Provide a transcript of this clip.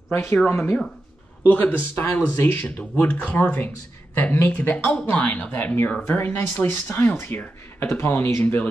Right here on the mirror. Look at the stylization, the wood carvings that make the outline of that mirror very nicely styled here at the Polynesian Village.